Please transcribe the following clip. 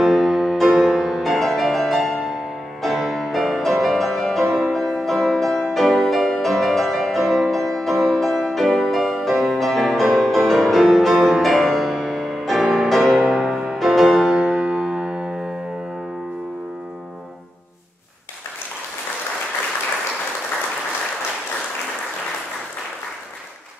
(no speech)